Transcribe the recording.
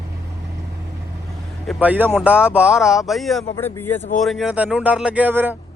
ایہہ بائی دا منڈا باہر آ۔ بائی، اپنے BS4 engine, تینوں ڈر لگیا فیر؟